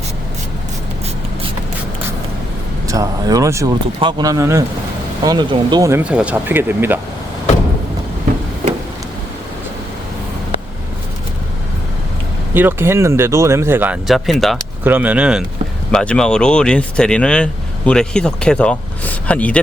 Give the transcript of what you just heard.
자, 이런 식으로 도포하고 나면은 어느 정도 냄새가 잡히게 됩니다. 이렇게 했는데도 냄새가 안 잡힌다 그러면은 마지막으로 린스테린을 물에 희석해서 한 2대